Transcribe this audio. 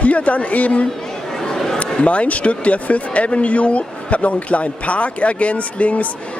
Hier dann eben mein Stück der Fifth Avenue. Ich habe noch einen kleinen Park ergänzt links.